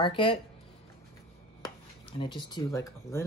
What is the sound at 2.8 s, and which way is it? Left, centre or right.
Speech, centre.